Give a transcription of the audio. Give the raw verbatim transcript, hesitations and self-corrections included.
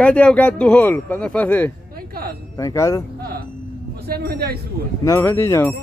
Cadê o gato do rolo pra nós fazer? Tá em casa. Tá em casa? Ah, você não vendeu as suas? Não vendi não.